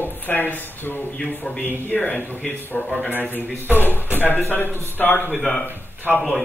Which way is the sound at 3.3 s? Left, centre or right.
Left.